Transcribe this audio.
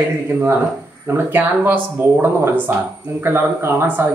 ഇരിക്കുന്നതാണ് നമ്മൾ canvas board എന്ന് പറയുന്ന സാധനം. നിങ്ങൾക്ക് എല്ലാവർക്കും കാണാൻ സാധിക്കും.